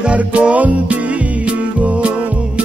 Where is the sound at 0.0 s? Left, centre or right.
Right.